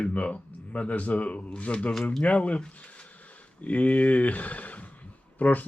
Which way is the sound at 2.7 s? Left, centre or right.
Left.